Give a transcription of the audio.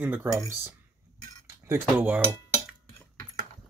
The crumbs. Takes a little while.